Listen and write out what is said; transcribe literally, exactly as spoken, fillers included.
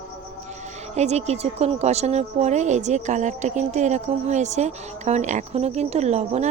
এই যে কিছুক্ষণ কষানোর পরে এই যে কালারটা কিন্তু এরকম হয়েছে, কারণ এখনও কিন্তু লবণ।